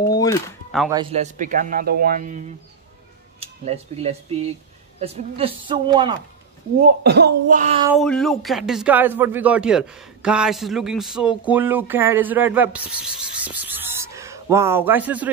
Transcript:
Now guys, let's pick another one. Let's pick this one up. Whoa, wow, look at this guys, what we got here. Guys, it's looking so cool. Look at this red web. Wow guys, it's